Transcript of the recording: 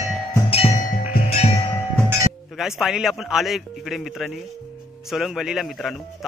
तर गाईस, फायनली आपण आलो इकडे मित्रांनी, सोलंग व्हॅलीला मित्रांनो. तर.